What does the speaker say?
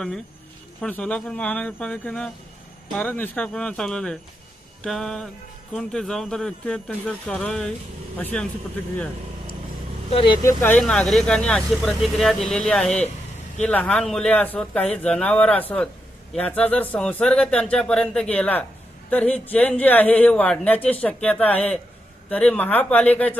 पण सोलापूर महानगरपालिकेनं फारच निष्काळपणा चालवले आहे. त्या कोणते जबाबदार व्यक्ती आहेत त्यांच्यावर कारवाई अशी आमची प्रतिक्रिया आहे. तर येथील काही नागरिकांनी अशी प्रतिक्रिया दिलेली आहे की लहान मुले असोत, काही जनावर असोत, याचा जर संसर्ग त्यांच्यापर्यंत गेला तर ही चेन जी आहे ही वाढण्याची शक्यता आहे. तरी महापालिकेचा.